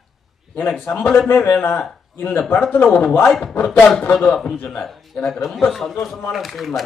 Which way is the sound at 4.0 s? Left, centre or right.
Left.